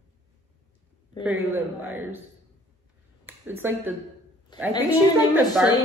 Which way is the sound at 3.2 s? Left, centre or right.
Centre.